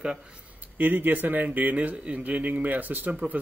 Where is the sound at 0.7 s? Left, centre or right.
Right.